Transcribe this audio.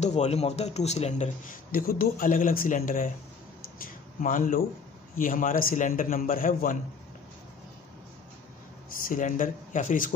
The volume of the two cylinder. देखो दो अलग अलग सिलेंडर है, मान लो ये हमारा सिलेंडर नंबर है 1 सिलेंडर, या फिर इसको।